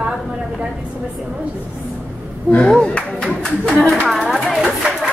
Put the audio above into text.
Mas na verdade isso vai ser elogios. Parabéns!